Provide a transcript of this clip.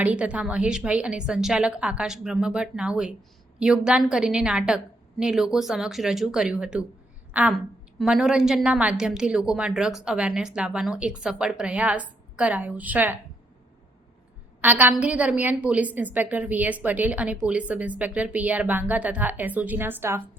તથા મહેશભાઈ અને સંચાલક આકાશ બ્રહ્મભટ્ટ નાઓએ યોગદાન કરીને નાટકને લોકો સમક્ષ રજૂ કર્યું હતું. આમ મનોરંજનના માધ્યમથી લોકોમાં ડ્રગ્સ અવેરનેસ લાવવાનો એક સફળ પ્રયાસ કરાયો છે. આ કામગીરી દરમિયાન police inspector VS Patel અને police sub inspector PR Banga તથા એસઓજીના સ્ટાફ.